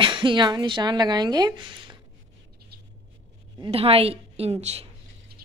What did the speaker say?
यहाँ निशान लगाएंगे 2.5 इंच।